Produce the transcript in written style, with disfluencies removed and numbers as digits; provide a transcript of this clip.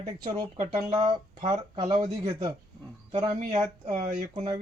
टेकचं रोप कटनला फार कालावधी घेतं, तर आम्ही यात 19.